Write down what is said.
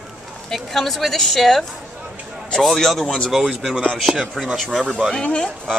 It comes with a shiv. So all the other ones have always been without a shiv, pretty much from everybody.